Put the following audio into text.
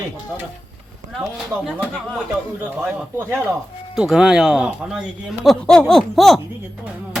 Tuaj kawg mas yog.